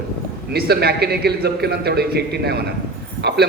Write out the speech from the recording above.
नुसतं मॅकॅनिकल जप केला ना, तेवढं इफेक्टिव्ह नाही होणार आपल्या.